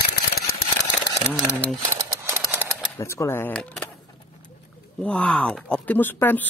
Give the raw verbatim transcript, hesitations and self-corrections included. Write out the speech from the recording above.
Nice. Let's collect. Wow, Optimus Prime.